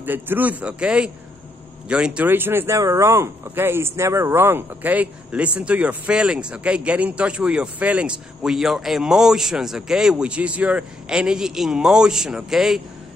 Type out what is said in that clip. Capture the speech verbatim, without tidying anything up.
The truth, okay? Your intuition is never wrong, okay? It's never wrong, okay? Listen to your feelings, okay? Get in touch with your feelings, with your emotions, okay? Which is your energy in motion, okay?